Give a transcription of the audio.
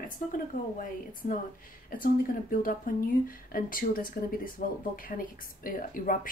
It's not going to go away. It's not. It's only going to build up on you until there's going to be this volcanic eruption.